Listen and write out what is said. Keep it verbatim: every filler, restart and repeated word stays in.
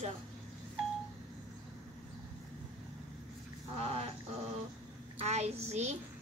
R O I Z.